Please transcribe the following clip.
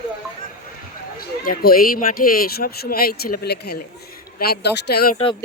দেখো এই মাঠে সব সময় ছেলেপেলে খেলে, রাত 10টা 11টা অবধি।